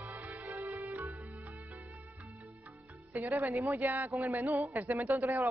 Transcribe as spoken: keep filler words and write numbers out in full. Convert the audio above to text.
Señores, venimos ya con el menú, el cemento de.